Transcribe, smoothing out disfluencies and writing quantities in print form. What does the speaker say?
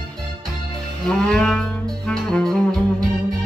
(no speech)